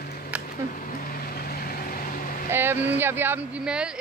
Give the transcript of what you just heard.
Ja, wir haben die Mel.